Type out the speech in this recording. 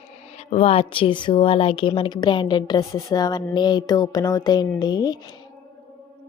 Watches, అలాగే మనకి branded dresses అవన్నీ అయితే ఓపెన్ అవుతాయండి.